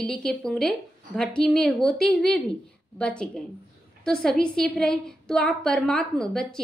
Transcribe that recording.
बिल्ली के पुंगड़े भट्टी में होते हुए भी बच गए, तो सभी सेफ रहे। तो आप परमात्मा बच्चे।